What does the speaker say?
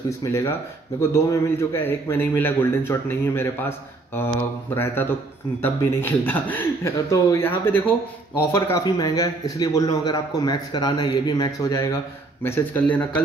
Piece मिलेगा। मेरे को 2 में मिल चुका है, एक में नहीं मिला, गोल्डन शॉट नहीं है मेरे पास, रहता तो तब भी नहीं खेलता। तो यहाँ पे देखो ऑफर काफ़ी महंगा है, इसलिए बोल रहा हूँ अगर आपको मैक्स कराना है ये भी मैक्स हो जाएगा, मैसेज कर लेना। कल।